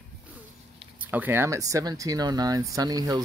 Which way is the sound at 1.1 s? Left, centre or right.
Centre.